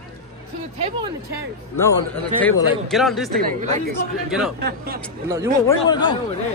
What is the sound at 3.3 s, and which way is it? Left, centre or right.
Speech, right.